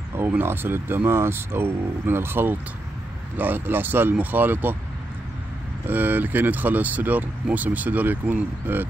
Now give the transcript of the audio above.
أو من عسل الدماس أو من الخلط الأعسال المخالطة، لكي ندخل السدر. موسم السدر يكون.